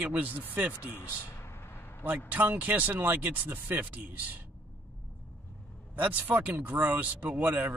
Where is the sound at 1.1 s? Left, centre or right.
Left.